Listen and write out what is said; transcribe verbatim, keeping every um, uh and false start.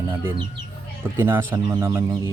Na din. Pag tinaasan mo naman yung.